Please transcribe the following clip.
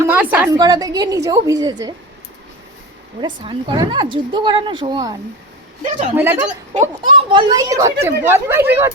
মা স্নান করাতে গিয়ে নিজেও ভিজেছে। ওরা স্নান করানো আর যুদ্ধ করানো সমান। ওই দেখো, ও ও বদমাইশি করছে, বদমাইশি করছে।